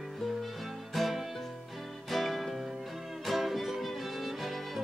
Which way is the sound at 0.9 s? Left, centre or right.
Centre.